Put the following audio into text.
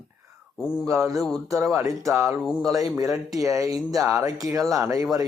உங்களது உத்தரவு அளித்தால் உங்களை மிரட்டிய இந்த அரக்கிகள் அனைவரையும்.